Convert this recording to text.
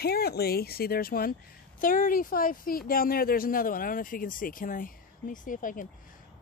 Apparently, see, there's one. 35 feet down there, there's another one. I don't know if you can see. Can I? Let me see if I can.